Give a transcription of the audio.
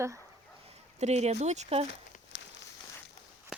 Три рядочка.